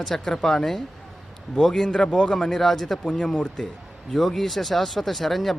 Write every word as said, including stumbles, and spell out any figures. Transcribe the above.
చక్రపాణే భోగీంద్ర భోగ మణిరాజిత పుణ్యమూర్తే యోగీశ శాశ్వత శరణ్య.